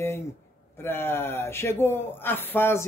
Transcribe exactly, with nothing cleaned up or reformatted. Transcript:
Pra... Chegou a fase.